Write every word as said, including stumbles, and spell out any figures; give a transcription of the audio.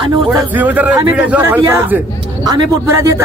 আমি আমি বুট দিয়া আমি বুট দিয়ে।